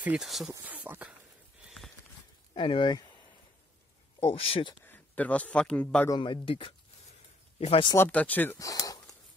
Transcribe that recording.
Feet, so fuck. Anyway. Oh shit, there was fucking bug on my dick. If I slap that shit.